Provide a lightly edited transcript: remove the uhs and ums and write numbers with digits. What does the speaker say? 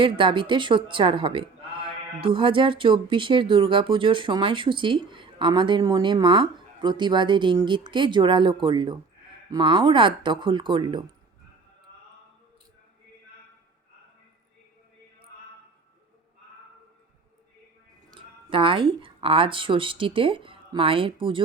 দাবিতে সোচ্চার হবে। 2024-এর দুর্গাপুজোর সময়সূচি আমাদের মনে মা প্রতিবাদের ইঙ্গিতকে জোরালো করল। মাও রাত দখল করল। তাই আজ ষষ্ঠীতে মায়ের পুজো।